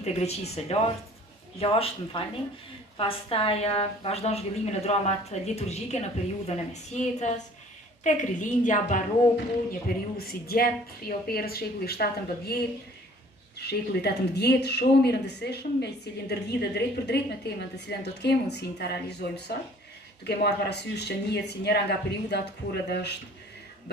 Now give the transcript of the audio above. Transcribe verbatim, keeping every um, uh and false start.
Të Greqisë së lartë, lashtë, më falni, pastaj vazhdon zhvillimin në dramat liturgjike në periudhën e mesjetës, tek Rilindja, Baroku, një periudhë si djep i operës shekulli shtatëmbëdhjetë, shekulli tetëmbëdhjetë, shumë i rëndësishëm, me i cili ndërlidhet drejtpërdrejt me temën të cilën do të kemi mundësinë ta realizojmë sot, duke marrë parasysh që njihet si njëra nga periudhat kur edhe është.